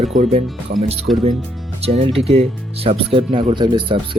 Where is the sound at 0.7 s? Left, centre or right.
Right.